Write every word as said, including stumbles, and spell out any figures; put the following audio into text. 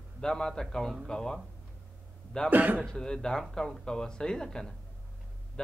دا ماته count کوه، دا ماته چې دی دا هم count کوه، صحیح ده که نه؟